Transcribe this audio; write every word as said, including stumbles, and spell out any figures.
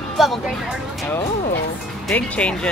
Bubblegum. Oh, big changes.